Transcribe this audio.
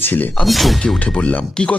ছিলে। আমি চমকে উঠে বললাম, কি কথা?